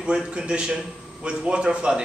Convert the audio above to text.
Liquid condition with water flooding.